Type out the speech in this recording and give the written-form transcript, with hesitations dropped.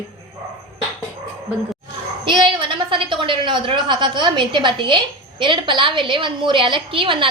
ಈಗ ಇದು ಒಣ ಮಸಾಲೆ ತೊಗೊಂಡಿರೋ ನಾವು ಅದ್ರೊಳಗೆ ಹಾಕಾಕ ಮೆಂತೆ ಬಾತಿಗೆ ಎರಡು ಪಲಾವ್ ಎಲೆ, ಒಂದು ಮೂರು ಏಲಕ್ಕಿ, ಒಂದು.